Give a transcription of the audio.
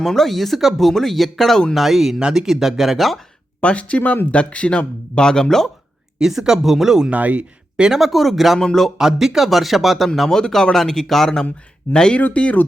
గ్రామంలో ఇసుక భూములు ఎక్కడ ఉన్నాయి? నదికి దగ్గరగా పశ్చిమం దక్షిణ భాగంలో ఇసుక భూములు ఉన్నాయి. పెనమకూరు గ్రామంలో అధిక వర్షపాతం నమోదు కావడానికి కారణం నైరుతి.